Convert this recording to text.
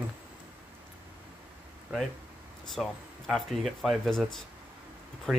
Right? So after you get 5 visits, you pretty